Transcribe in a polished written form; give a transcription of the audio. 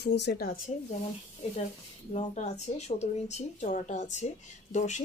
Full set আছে, যেমন এটার লংটা আছে 17 ইঞ্চি, চড়াটা আছে 10।